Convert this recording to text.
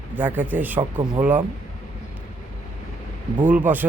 দেখাতে সক্ষম হলাম। ভুলবশত।